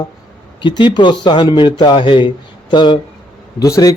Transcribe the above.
किती प्रोत्साहन मिळतं आहे, तर दुसरी.